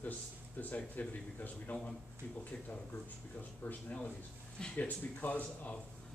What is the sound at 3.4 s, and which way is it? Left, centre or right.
Speech, left.